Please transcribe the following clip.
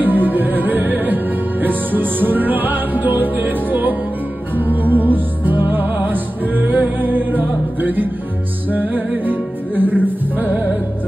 Ridere e sussurrando ho detto: tu stasera, vedi, sei perfetta.